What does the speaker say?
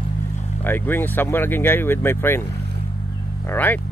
I going somewhere again guys with my friend. Alright.